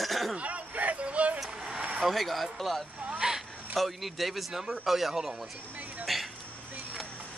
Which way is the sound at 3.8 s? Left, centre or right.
Centre.